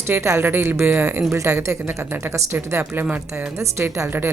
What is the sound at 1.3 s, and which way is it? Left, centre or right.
A woman's voice, right.